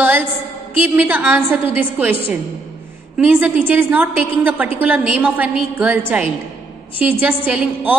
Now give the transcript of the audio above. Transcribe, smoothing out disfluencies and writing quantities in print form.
Girls, give me the answer to this question. Means the teacher is not taking the particular name of any girl child. She is just telling